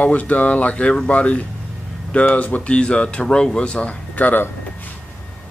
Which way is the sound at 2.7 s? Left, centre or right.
Centre.